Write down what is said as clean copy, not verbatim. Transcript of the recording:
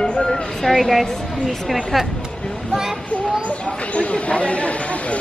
Sorry guys, I'm just gonna cut.